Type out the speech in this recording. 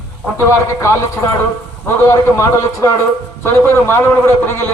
కుంటి వారికి కాళ్ళు ఇచ్చినాడు, మూగవారికి మాటలు ఇచ్చినాడు, చనిపోయిన మానవుని కూడా తిరిగి.